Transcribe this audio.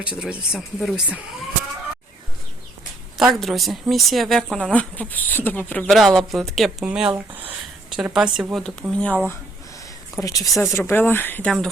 Коротше, друзі, все, беруся. Так, друзі, місія виконана. Посуду поприбирала, плитки помила, черепасі воду поміняла. Коротше, все зробила. Йдемо до